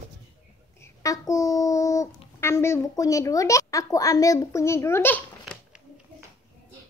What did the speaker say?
Aku ambil bukunya dulu deh. Aku ambil bukunya dulu deh.